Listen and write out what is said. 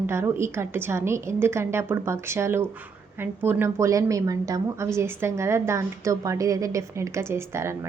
ఈ కట్టుచారుని. ఎందుకంటే అప్పుడు భక్ష్యాలు అండ్ పూర్ణం పోలే అని మేము అంటాము, అవి చేస్తాం కదా, దాంతో పాటు ఇదైతే డెఫినెట్గా చేస్తారనమాట.